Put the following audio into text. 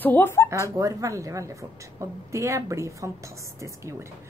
Så fort? Ja, det går veldig, veldig fort. Og det blir fantastisk jord.